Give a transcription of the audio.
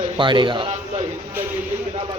Padegaon.